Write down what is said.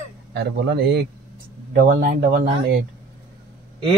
अरे बोला ना, 199998।